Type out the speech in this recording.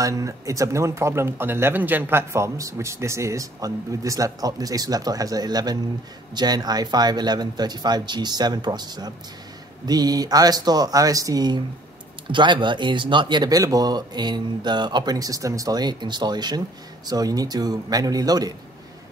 It's a known problem on 11 gen platforms, which this is on with this laptop. This ASUS laptop has a 11 gen i5 1135 G7 processor. The RST driver is not yet available in the operating system installation, so you need to manually load it.